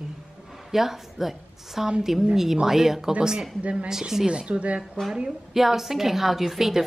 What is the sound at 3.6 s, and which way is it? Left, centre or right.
Speech, right.